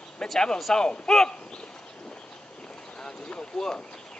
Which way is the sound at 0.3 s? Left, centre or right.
Centre.